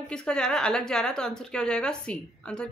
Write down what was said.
किसका जा रहा है, अलग जा रहा है, तो आंसर क्या हो जाएगा, सी। आंसर।